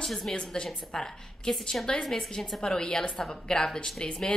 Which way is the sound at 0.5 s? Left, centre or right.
Left.